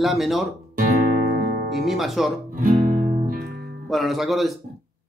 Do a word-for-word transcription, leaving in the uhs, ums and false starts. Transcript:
La menor y mi mayor. Bueno, los acordes